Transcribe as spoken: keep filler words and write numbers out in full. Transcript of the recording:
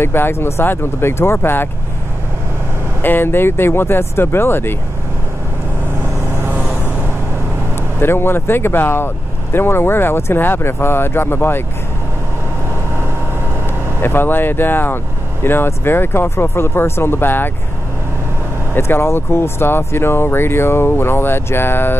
Big bags on the side, they want the big tour pack, and they, they want that stability. They don't want to think about, they don't want to worry about what's gonna happen if uh, I drop my bike, if I lay it down. You know, it's very comfortable for the person on the back. It's got all the cool stuff, you know, radio and all that jazz.